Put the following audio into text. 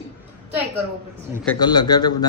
તોય કરવો પડશે. કંઈક અલગ.